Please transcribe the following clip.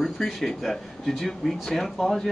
We appreciate that. Did you meet Santa Claus yet?